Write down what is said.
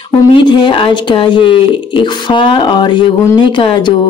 उम्मीद है आज का ये इख्फा और ये गुन्ने का जो।